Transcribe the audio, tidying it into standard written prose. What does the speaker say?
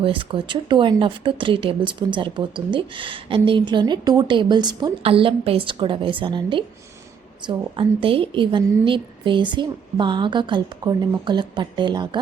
వేసుకోవచ్చు. 2.5 to 3 table spoon సరిపోతుంది. And దీంట్లోనే 2 టేబుల్ స్పూన్ అల్లం పేస్ట్ కూడా వేసానండి. సో అంతే, ఇవన్నీ వేసి బాగా కలుపుకోండి ముక్కలకు పట్టేలాగా.